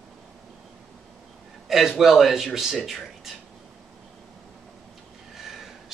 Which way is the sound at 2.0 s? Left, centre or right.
Centre.